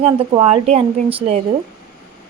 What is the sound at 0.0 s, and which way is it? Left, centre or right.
Speech, right.